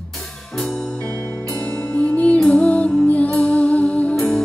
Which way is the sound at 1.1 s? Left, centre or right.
Right.